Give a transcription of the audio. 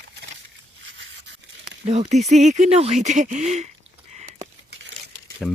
ดอกที่สี่คือหน่อยแท้